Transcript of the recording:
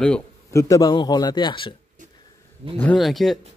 Yo'q. To'rtta balon holati yaxshi. Buni, aka.